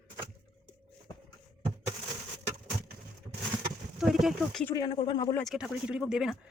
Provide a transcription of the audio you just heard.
তো এদিকে একটু খিচুড়ি রান্না করবার, মা বললো আজকে ঠাকুরের খিচুড়ি ভোগ দেবে না।